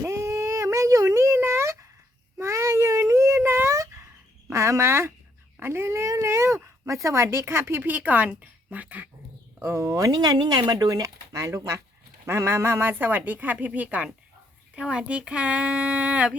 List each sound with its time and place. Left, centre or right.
0.0 s a sound: right
4.4 s speech: right
9.6 s speech: right
12.2 s speech: right